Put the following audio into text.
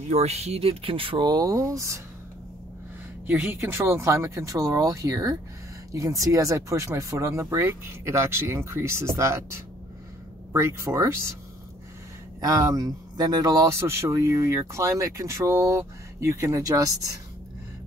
Your heated controls, your heat control and climate control are all here. You can see as I push my foot on the brake, it actually increases that brake force. Then it'll also show you your climate control. You can adjust